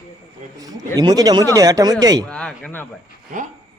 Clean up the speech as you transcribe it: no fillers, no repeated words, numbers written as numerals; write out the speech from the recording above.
એ મૂકી દો, મૂકી દો, હેઠે મૂકી દો ઈ. હા, ઘણા ભાઈ.